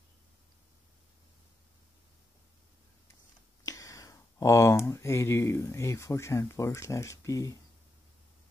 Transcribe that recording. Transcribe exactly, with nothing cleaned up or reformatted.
Oh, eighty, eight four chan forward slash B.